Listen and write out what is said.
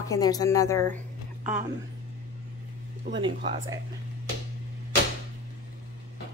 And there's another linen closet.